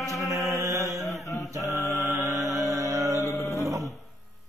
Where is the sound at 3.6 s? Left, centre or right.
Right.